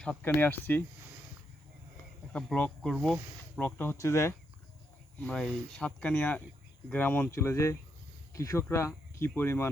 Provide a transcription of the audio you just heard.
সাতকানিয়া আসছি, একটা ব্লগ করব। ব্লগটা হচ্ছে যে আমরা এই সাতকানিয়া গ্রাম অঞ্চলে যে কৃষকরা কি পরিমাণ।